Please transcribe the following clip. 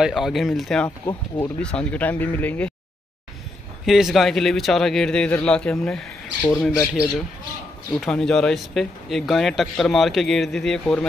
आगे मिलते हैं आपको, और भी सांझ के टाइम भी मिलेंगे। ये इस गाय के लिए भी चारा घेर दिया इधर ला के हमने, और में बैठी है जो उठाने जा रहा है इस पर। एक गाय ने टक्कर मार के घेर दी थी, एक और में।